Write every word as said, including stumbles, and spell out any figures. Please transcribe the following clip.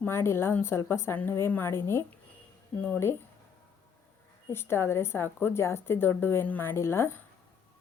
ಮಾಡಿಲ್ಲ, ಒಂದು ಸ್ವಲ್ಪ ಸಣ್ಣವೇ ಮಾಡೀನಿ ನೋಡಿ. ಇಷ್ಟಾದರೆ ಸಾಕು, ಜಾಸ್ತಿ ದೊಡ್ಡವೇನು ಮಾಡಿಲ್ಲ.